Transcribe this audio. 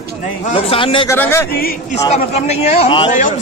नुकसान नहीं करेंगे। इसका मतलब नहीं है हम।